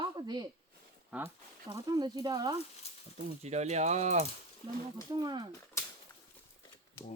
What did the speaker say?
Koj txiv, tom qhov rooj ntawd tsis daws los? Qhov rooj tsis daws li os. Los npau qhov rooj mas.